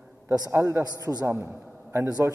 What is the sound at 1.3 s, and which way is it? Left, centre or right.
Speech, right.